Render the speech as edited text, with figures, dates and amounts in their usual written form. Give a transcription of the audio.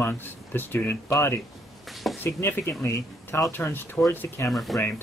Amongst the student body. Significantly, Tal turns towards the camera frame.